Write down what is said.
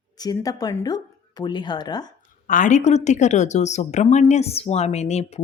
చింతపండు పులిహోర. ఆడికృత్తిక రోజు సుబ్రహ్మణ్య స్వామిని.